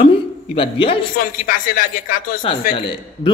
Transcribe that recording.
Li pa t vyèj? Yon fanm ki pase lagè 14 ki fèk. Talè, talè.